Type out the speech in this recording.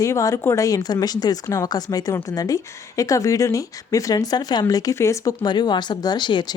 వారు కూడా ఈ ఇన్ఫర్మేషన్ తెలుసుకునే అవకాశం అయితే ఉంటుందండి. ఇక వీడియోని మీ ఫ్రెండ్స్ అండ్ ఫ్యామిలీకి ఫేస్బుక్ మరియు వాట్సాప్ ద్వారా షేర్ చేయండి.